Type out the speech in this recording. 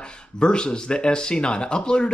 versus the SC9. I uploaded